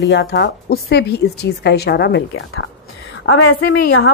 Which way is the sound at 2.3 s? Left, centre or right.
Left.